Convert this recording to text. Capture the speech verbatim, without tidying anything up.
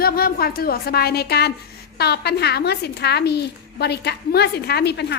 พื่อเพิ่มความสะดวกสบายในการตอบปัญหาเมื่อสินค้ามีบริการเมื่อสินค้ามีปัญหา